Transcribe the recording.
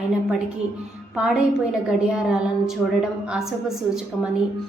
అయినప్పటికీ పాడైపోయిన గడియారాలను చూడడం అశుభ సూచకమని.